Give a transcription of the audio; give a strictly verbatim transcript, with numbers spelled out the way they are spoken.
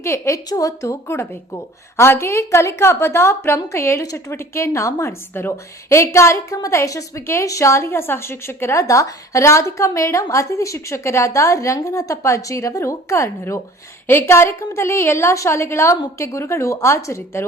ಹೆಚ್ಚು ಒತ್ತು ಕೊಡಬೇಕು. ಹಾಗೆಯೇ ಕಲಿಕಾ ಹಬ್ಬದ ಪ್ರಮುಖ ಏಳು ಚಟುವಟಿಕೆಯನ್ನ ಮಾಡಿಸಿದರು. ಈ ಕಾರ್ಯಕ್ರಮದ ಯಶಸ್ವಿಗೆ ಶಾಲೆಯ ಸಹ ಶಿಕ್ಷಕರಾದ ರಾಧಿಕಾ ಮೇಡಂ, ಅತಿಥಿ ಶಿಕ್ಷಕರಾದ ರಂಗನಾಥಪ್ಪ ಜಿರವರು ಕಾರಣರು. ಈ ಕಾರ್ಯಕ್ರಮದಲ್ಲಿ ಎಲ್ಲಾ ಶಾಲೆಗಳ ಮುಖ್ಯ ಗುರುಗಳು ಹಾಜರಿದ್ದರು.